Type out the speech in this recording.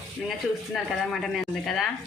ఇంకా చూస్తున్నారు కదా మటన్ ఉంది కదా.